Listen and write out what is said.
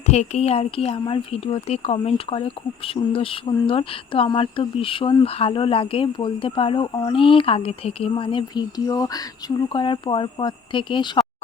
থেকেই আর কি আমার ভিডিওতে কমেন্ট করে খুব সুন্দর সুন্দর। তো আমার তো ভীষণ ভালো লাগে, বলতে পারো অনেক আগে থেকে, মানে ভিডিও শুরু করার পর পর থেকে।